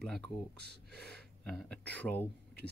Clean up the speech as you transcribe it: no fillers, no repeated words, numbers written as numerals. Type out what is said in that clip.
Black Orcs, a troll, which is